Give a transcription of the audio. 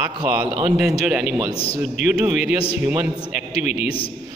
Are called endangered animals due to various human activities.